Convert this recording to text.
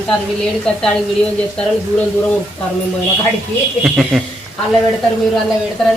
అంటారు వీళ్ళు ఏడు కత్తాడికి వీడియోలు చేస్తారని దూరం దూరం ఉరుకుతారు. మేము పోయిన కాడికి అల్ల పెడతారు, మీరు అల్ల పెడతారని.